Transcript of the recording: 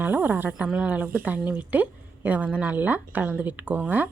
ஒரு அரை டம்ளர் அளவுக்கு தண்ணி விட்டு இதை வந்து நல்லா கலந்து விட்டுக்கோங்க.